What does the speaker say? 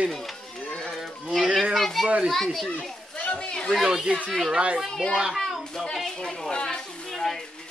Yeah, buddy. We gonna get you right, boy. We gonna get you right.